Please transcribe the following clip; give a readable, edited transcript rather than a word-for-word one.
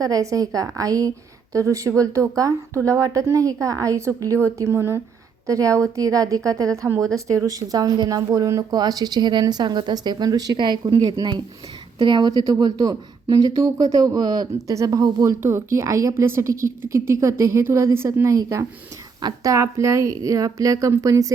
करायचं आहे का आई? तर ऋषी बोलतो, का तुला वाटत नाही का आई चुकली होती म्हणून? तर यावरती राधिका त्याला थांबवत असते. ऋषी जाऊन देना, बोलू नको अशी चेहऱ्याने सांगत असते, पण ऋषी काय ऐकून घेत नाही. तर यावरती तो बोलतो, म्हणजे तू का तो त्याचा भाऊ बोलतो की आई आपल्यासाठी किती करते हे तुला दिसत नाही का? आत्ता आपल्या आपल्या कंपनीचे.